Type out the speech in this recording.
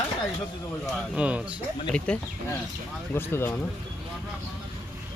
ও আচ্ছা। বাড়িতে গোস্ত দেওয়া না?